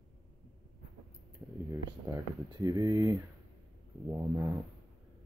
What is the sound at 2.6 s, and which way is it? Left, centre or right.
Speech, centre.